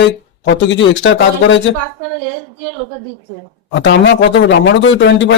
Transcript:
কত কিছু এক্সট্রা কাজ করা হয়েছে। পার্সেন্ট লেস দিয়ে লোকে দিচ্ছে। তা আমার কত, আমারও তো ওই 20।